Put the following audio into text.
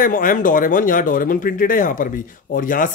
I am Doraemon, यहाँ Doraemon printed है यहाँ पर भी, और यहाँ से।